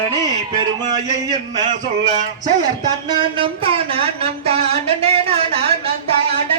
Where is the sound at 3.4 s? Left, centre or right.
Right.